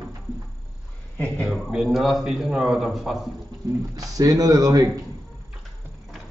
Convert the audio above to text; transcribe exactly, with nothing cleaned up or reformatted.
Pero viendo la silla no lo veo tan fácil. Seno de dos equis.